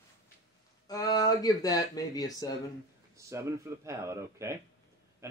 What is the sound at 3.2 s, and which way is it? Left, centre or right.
A man's voice, centre.